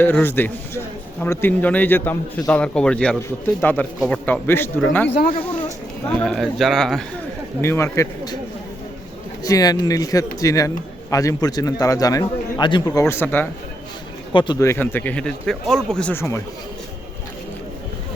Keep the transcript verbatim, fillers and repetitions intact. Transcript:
রুশদি। আমরা তিনজনেই যেতাম সে দাদার কবর জিয়ারত করতে। দাদার কবরটা বেশ দূরে না, যারা নিউ মার্কেট চিনেন, নীলক্ষেত চিনেন, আজিমপুর চিনেন, তারা জানেন আজিমপুর কবরস্থানটা কত দূর। এখান থেকে হেঁটে যেতে অল্প কিছু সময়।